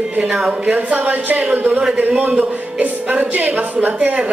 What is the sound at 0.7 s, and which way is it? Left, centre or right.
A woman's voice, right.